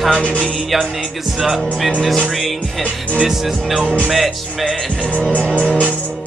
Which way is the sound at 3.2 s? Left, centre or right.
Centre.